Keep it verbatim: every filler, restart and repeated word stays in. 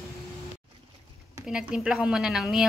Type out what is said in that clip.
Pinagtimpla ko muna ng milk.